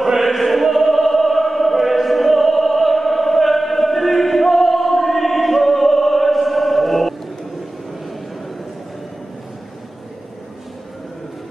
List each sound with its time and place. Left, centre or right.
0.1 s opera: centre